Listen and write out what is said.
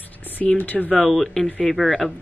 Seemed to vote in favor of